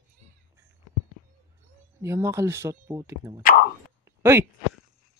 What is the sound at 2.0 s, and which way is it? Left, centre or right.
Speech, centre.